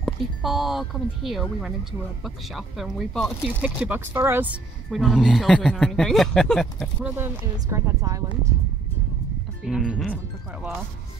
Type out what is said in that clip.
Before coming here, we went into a bookshop and we bought a few picture books for us. We don't have any children or anything. One of them is Grandad's Island. I've been after this one for quite a while.